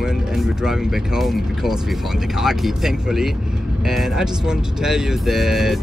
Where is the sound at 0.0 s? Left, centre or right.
Centre.